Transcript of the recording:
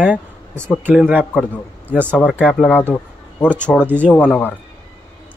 है, इसको clean rap कर दो या सवर कैप लगा दो और छोड़ दीजिए 1 आवर।